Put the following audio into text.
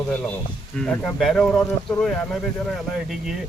ಇಲ್ಲ ನಾವು. ಯಾಕಂದ್ರೆ ಬೇರೆ ಊರವ್ರು ಇರ್ತಾರು, ಏನಾರೇ ಜರ ಎಲ್ಲ ಇಡಿಗಿ.